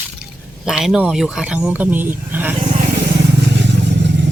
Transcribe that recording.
หลายหน่ออยู่ค่ะทางนู้นก็มีอีกนะคะ